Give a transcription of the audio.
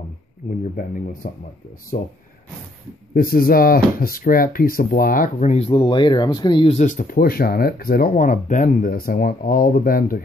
when you're bending with something like this. So this is a scrap piece of block we're going to use a little later. I'm just going to use this to push on it because I don't want to bend this. I want all the bend to